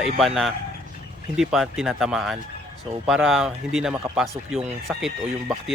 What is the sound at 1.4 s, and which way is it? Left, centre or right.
Speech, centre.